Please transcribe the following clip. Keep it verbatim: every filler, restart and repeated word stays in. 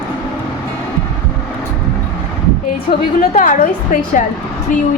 এই ছবিগুলো তো আরোই স্পেশাল। প্রি।